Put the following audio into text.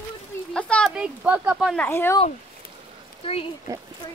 I saw a big buck up on that hill. Three.